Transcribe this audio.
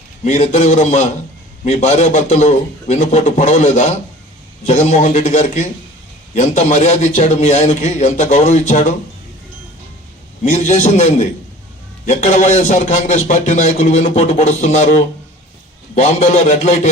మీరిద్దరు ఎవరమ్మా? మీ భార్యాభర్తలు వెన్నుపోటు పడవలేదా? జగన్మోహన్ రెడ్డి గారికి ఎంత మర్యాద ఇచ్చాడు, మీ ఆయనకి ఎంత గౌరవం ఇచ్చాడు? మీరు చేసింది ఏంది? ఎక్కడ వైఎస్ఆర్ కాంగ్రెస్ పార్టీ నాయకులు వెన్నుపోటు పొడుస్తున్నారు? బాంబేలో రెడ్ లైట్.